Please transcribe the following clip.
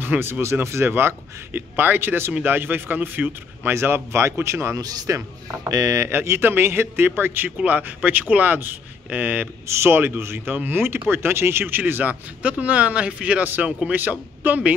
Se você não fizer vácuo, parte dessa umidade vai ficar no filtro, mas ela vai continuar no sistema. E também reter particulados sólidos. Então é muito importante a gente utilizar, tanto na refrigeração comercial, também.